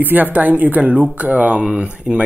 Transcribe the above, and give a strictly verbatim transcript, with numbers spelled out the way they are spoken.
If you have time, you can look um, in my